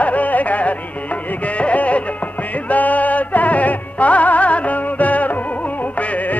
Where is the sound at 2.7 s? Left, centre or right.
Left.